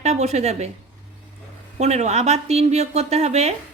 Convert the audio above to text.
বসে যাবে 15। আবার 3 বিয়োগ করতে হবে।